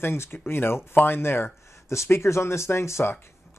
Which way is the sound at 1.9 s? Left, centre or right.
Left.